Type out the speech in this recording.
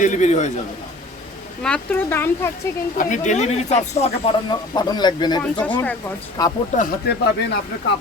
Delivery হয়ে যাবে। মাত্র দাম থাকছে কিন্তু আপনি ডেলিভারি চার্জটা আগে পাঠানো লাগবে না। এটা যখন 50 টাকা গজ। কাপড়টা হাতে পাবেন, আপনার।